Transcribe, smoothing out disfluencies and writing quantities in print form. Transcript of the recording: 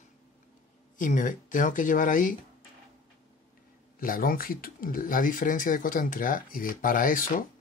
Y me tengo que llevar ahí la longitud, la diferencia de cota entre A y B. Para eso